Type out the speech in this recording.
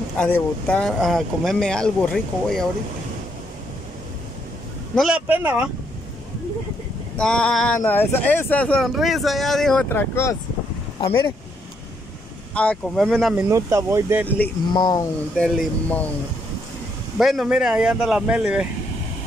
A debutar, a comerme algo rico voy ahorita. No le da pena, ¿va? Ah, no, esa sonrisa ya dijo otra cosa. Ah, mire. A comerme una minuta voy de limón, de limón. Bueno, mire, ahí anda la Meli, ve.